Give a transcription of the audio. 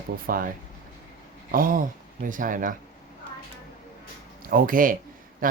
โปรไฟล์ อ๋อ ไม่ใช่นะ โอเค